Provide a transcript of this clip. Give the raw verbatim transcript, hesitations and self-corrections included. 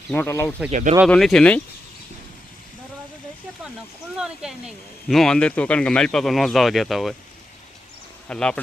Not allowed છે કે દરવાજો નથી નહીં? દરવાજો તો હશે પણ ખુલ્લો ને ક્યાંય નહીં હોય. નો અંદર તો, કારણ કે માલપા તો ન જવા દેતા હોય, એટલે આપણે.